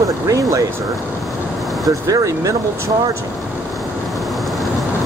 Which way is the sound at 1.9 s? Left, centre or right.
Right.